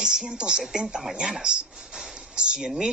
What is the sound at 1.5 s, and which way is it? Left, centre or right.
Speech, right.